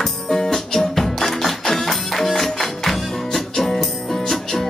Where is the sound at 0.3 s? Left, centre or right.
Centre.